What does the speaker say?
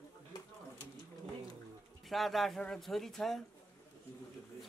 7-8 वटा छोरी छ।